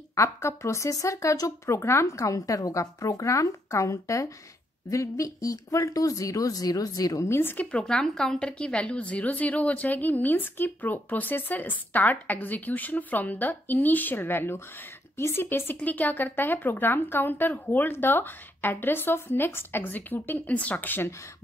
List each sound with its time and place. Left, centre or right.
0.1 s a woman's voice: left
1.8 s a woman's voice: left
7.2 s speech: left
7.8 s a woman's voice: centre; by 21.1 s left